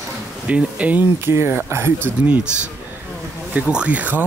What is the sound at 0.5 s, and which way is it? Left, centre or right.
Speech, centre.